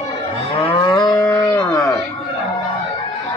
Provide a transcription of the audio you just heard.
(no speech)